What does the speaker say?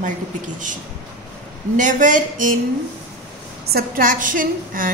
Multiplication. Never in subtraction.